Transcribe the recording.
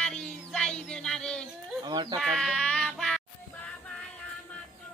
যাইবে না রে। আমারটা। বাবা।